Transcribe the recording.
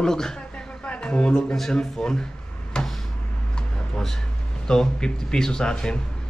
Hulog. Hulog ang cellphone. Tapos, ito, 50 pesos sa atin.